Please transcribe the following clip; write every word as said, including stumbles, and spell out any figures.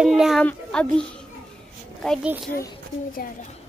हम अभी कर देखिए नजारा।